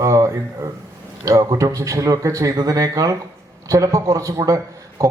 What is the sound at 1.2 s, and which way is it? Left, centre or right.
A man's voice, right.